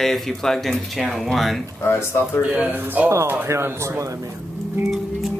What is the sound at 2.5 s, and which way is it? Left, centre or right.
Speech, right.